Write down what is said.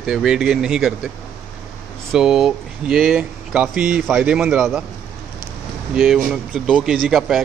Weight gain नहीं करते। सो ये काफ़ी फ़ायदेमंद रहा था। ये उन 2 kg का पैक।